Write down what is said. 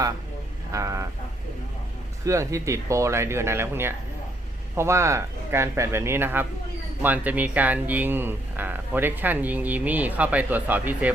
เครื่องที่ติดโปรรายเดือนอะไรพวกเนี้ย เพราะว่าการแฟลชแบบนี้นะครับ มันจะมีการยิงprotection ยิง IMEI เข้าไปตรวจสอบที่เซิร์ฟ